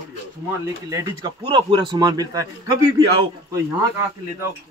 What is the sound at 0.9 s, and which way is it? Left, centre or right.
A man's voice, centre.